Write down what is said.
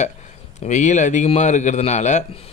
வெயில் அதிகமாக இருக்கிறதுனால.